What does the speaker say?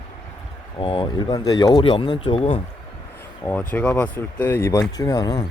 일반 이제 여울이 없는 쪽은 제가 봤을 때 이번 주면은.